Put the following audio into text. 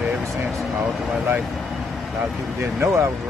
Ever since, all through my life. A lot of people didn't know I was.